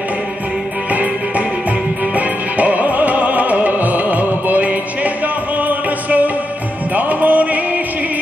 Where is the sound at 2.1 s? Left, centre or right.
Right.